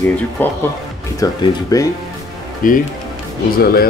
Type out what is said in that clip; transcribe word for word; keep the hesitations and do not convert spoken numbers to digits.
De copa, que te atende bem, e os elétricos.